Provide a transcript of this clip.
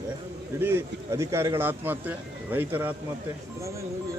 ಇಡೀ ಅಧಿಕಾರಿಗಳ ಆತ್ಮಹತ್ಯೆ, ರೈತರ ಆತ್ಮಹತ್ಯೆ.